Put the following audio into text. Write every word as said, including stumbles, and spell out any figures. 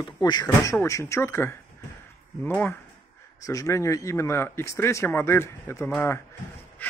Очень хорошо, очень четко, но, к сожалению, именно икс три модель, это на